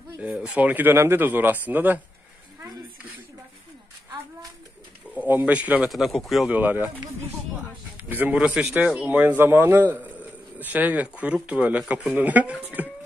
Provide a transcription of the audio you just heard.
Sonraki dönemde de zor aslında da. 15 kilometreden kokuyu alıyorlar ya. Bizim burası işte Umay'ın zamanı şey kuyruktu böyle kapının önü.